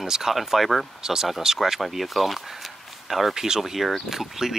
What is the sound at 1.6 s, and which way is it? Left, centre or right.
Speech, centre.